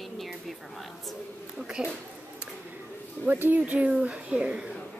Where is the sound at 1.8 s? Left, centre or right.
Centre.